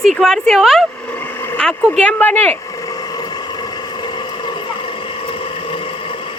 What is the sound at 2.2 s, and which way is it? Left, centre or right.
Speech, left.